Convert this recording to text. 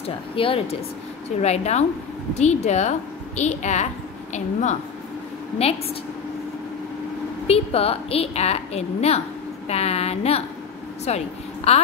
Here it is. So you write down D D A A M. Next, P P A A N, pan. Sorry,